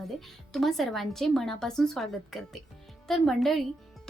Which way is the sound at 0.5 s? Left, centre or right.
Centre.